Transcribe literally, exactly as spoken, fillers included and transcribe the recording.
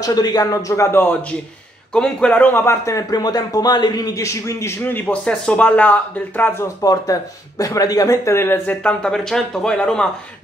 Calciatori che hanno giocato oggi. Comunque la Roma parte nel primo tempo male, i primi dieci quindici minuti, possesso palla del Trabzonspor praticamente del settanta per cento, poi la Roma